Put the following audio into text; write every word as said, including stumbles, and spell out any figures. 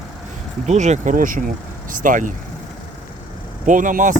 В дуже хорошому стані. Повна маса.